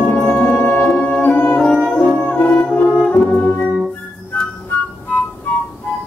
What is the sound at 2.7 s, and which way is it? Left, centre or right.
Brass instrument, left.